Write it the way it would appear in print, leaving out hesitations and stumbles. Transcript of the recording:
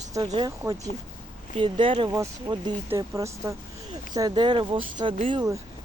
Вже хотів під дерево сходити, просто це дерево садили.